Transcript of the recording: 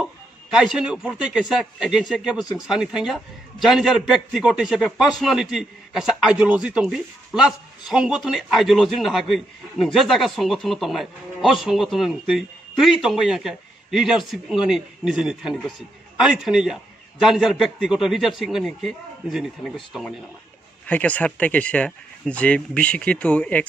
Kaisani upor tei kaisa against kebo chwng sani thangya, jani jar bektigoto hisabe personality kaisa ideology tongdi, plus songothonni ideology no nahagwi nwng je jaga songothono tongnai, o songothono nwng twi tongbai ya khe leadership wngani nijeni thani gosi, ani thani ya, jani jar bektigoto leadership wngani hinkhe nijeni thani gosi tongmani nangnai. Haikhe sir, tei kaisa je Brishaketu ex.